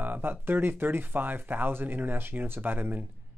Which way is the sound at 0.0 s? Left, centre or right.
Right.